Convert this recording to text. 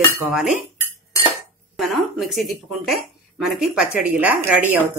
చేసుకోవాలి. మనం మిక్సీ తిప్పుకుంటే మనకి పచ్చడి ఇలా రెడీ అవుతుంది.